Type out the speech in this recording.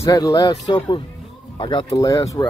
Had the last supper. I got the last.